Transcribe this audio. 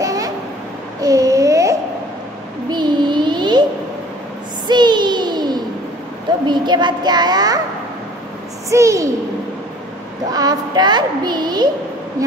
हैं A B C. तो B के बाद क्या आया? सी। तो आफ्टर बी।